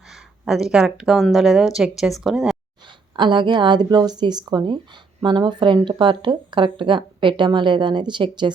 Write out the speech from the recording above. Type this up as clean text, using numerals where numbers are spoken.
అది కరెక్ట్గా ఉందో లేదో చెక్ చేసుకొని, అలాగే ఆది బ్లౌజ్ తీసుకొని మనము ఫ్రంట్ పార్ట్ కరెక్ట్గా పెట్టామా లేదా అనేది చెక్.